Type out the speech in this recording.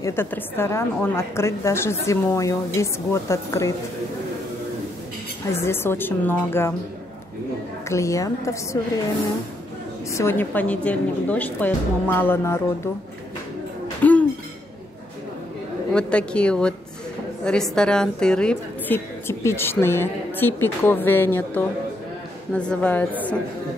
Этот ресторан, он открыт даже зимою, весь год открыт. Здесь очень много клиентов все время. Сегодня понедельник, дождь, поэтому мало народу. Вот такие вот рестораны рыб типичные, типико Венето называется.